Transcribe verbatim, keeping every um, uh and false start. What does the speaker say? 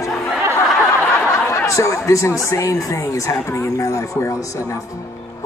So this insane thing is happening in my life where all of a sudden I have